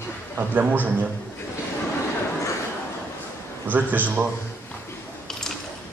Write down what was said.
А для мужа нет. Уже тяжело.